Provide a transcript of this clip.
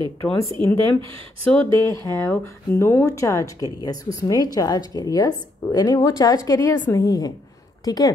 Electrons in them, so they have no charge carriers. उसमें charge carriers यानी वो charge carriers नहीं है, ठीक है।